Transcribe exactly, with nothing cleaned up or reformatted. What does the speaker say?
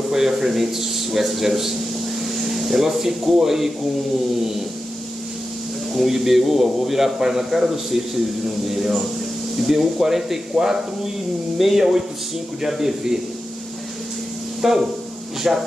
Foi a Fermentis U S zero cinco. Ela ficou aí com, com o I B U, ó, vou virar a página na cara do vocês pra vocês não verem, ó. I B U quarenta e quatro e seiscentos e oitenta e cinco de A B V. Então, já